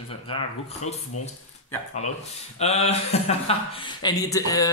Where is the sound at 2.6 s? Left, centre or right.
Centre.